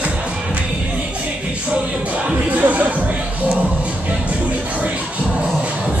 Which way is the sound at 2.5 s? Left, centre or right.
Right.